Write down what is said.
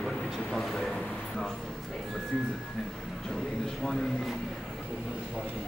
Vrtiće, tako da je na Vasilze, ne, znači, ideš van i.